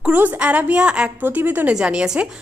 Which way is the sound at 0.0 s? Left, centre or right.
Right.